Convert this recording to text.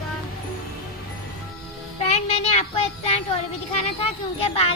Friend, मैंने आपको एक प्लांट और भी दिखाना था क्योंकि।